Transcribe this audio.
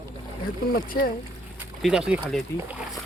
ह्यात पण मच्छी आहे. ती असू खाली आहे ती.